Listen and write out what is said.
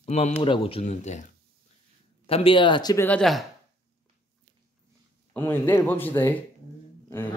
엄마 무라고 주는데. 담비야, 집에 가자. 어머니 내일 봅시다. 응.